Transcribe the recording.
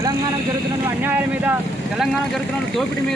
తెలంగాణకు జరుగుతున్న అన్యాయాల మీద, తెలంగాణకు జరుగుతున్న దోపిడీ మీద.